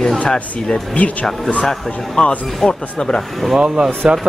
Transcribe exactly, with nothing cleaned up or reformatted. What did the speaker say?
Tersiyle bir çaktı, Sertaç'ın ağzının ortasına bıraktı. Vallahi Sertaç.